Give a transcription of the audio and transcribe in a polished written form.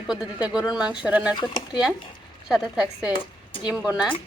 পদ্ধতিতে গরুর মাংস রান্নার প্রতিক্রিয়া, সাথে থাকছে ডিম বোনা।